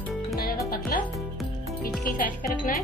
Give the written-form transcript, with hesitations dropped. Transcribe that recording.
ना ज़्यादा पतला, बीच की साइज का रखना है।